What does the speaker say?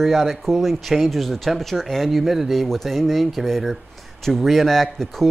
Periodic cooling changes the temperature and humidity within the incubator to reenact the